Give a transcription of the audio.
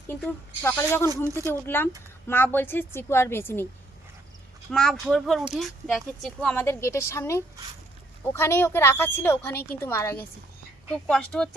কিন্তু সকালে যখন ঘুম থেকে উঠলাম, মা বলছে চিকু আর বেঁচে নেই। মা ভোর ভোর উঠে দেখে চিকু আমাদের গেটের সামনে, ওখানেই ওকে রাখা ছিল, ওখানেই কিন্তু মারা গেছে। খুব কষ্ট হচ্ছে।